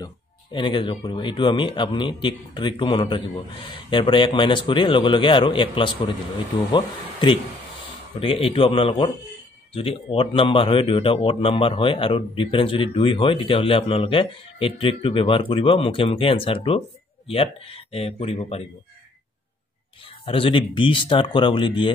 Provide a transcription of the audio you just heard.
এনেকৈ যোগ কৰিব। এইটো আপুনি ট্ৰিকটো মনত ৰাখিব। ইয়াৰ পৰা 1 মাইনাছ কৰি লগে লগে আৰু 1 প্লাছ কৰি দিলোঁ, এইটো হ'ব ট্ৰিক। গতিকে এইটো আপোনালোকৰ যদি অড নাম্বাৰ হয়, দুয়োটা অড নাম্বাৰ হয় আৰু ডিফাৰেঞ্চ যদি 2 হয়, তেতিয়াহ'লে আপোনালোকে এই ট্ৰিকটো ব্যৱহাৰ কৰিব, মুখে মুখে এনচাৰটো ইয়াত কৰিব পাৰিব। আৰু যদি বি ষ্টাৰ্ট কৰা বুলি দিয়ে।